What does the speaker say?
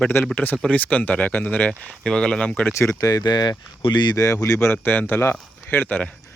ಬೆಟ್ಟದಲ್ಲಿ ಬಿಟ್ಟರೆ ಸ್ವಲ್ಪ ರಿಸ್ಕ್ ಅಂತಾರೆ. ಯಾಕಂತಂದರೆ ಇವಾಗೆಲ್ಲ ನಮ್ಮ ಕಡೆ ಚಿರತೆ ಇದೆ, ಹುಲಿ ಇದೆ, ಹುಲಿ ಬರುತ್ತೆ ಅಂತೆಲ್ಲ ಹೇಳ್ತಾರೆ.